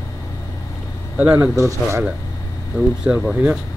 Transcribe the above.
الآن أقدر أدخل على ال web server هنا.